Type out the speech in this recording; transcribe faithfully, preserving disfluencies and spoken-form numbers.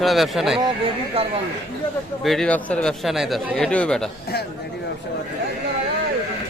ব্যবসা নাই, বেডি ব্যবসার ব্যবসা নাই দর্শক, এটিও বেটা।